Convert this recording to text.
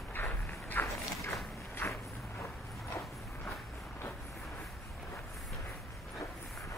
(no speech)